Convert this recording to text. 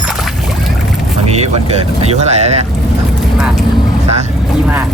วันนี้วันเกิดอายุเท่าไหร่แล้วเนี่ย มา ฮะ 25.